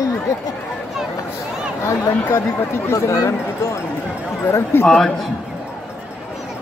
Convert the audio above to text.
आज लंकाधिपति की गरम। आज।